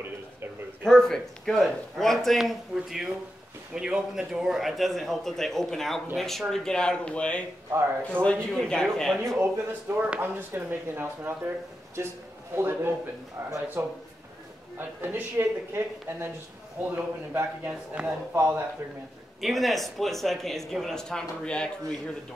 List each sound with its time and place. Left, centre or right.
0.8 s speech: centre
9.4 s speech: right
10.0 s speech: centre
10.5 s a man's voice: right
18.0 s speech: centre
18.3 s a man's voice: right
19.4 s speech: centre